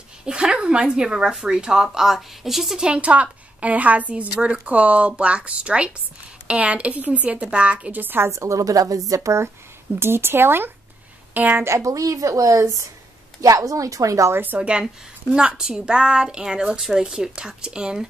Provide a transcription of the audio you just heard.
It kind of reminds me of a referee top. It's just a tank top, and it has these vertical black stripes. And if you can see at the back, it just has a little bit of a zipper detailing. And I believe it was, yeah, it was only $20. So again, not too bad. And it looks really cute tucked in.